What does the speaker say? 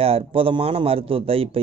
அற்புதமான மருத்துவத்தை இப்போ.